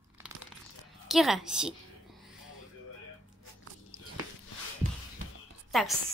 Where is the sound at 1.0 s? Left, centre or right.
Centre.